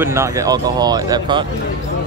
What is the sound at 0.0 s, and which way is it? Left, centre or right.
Speech, centre.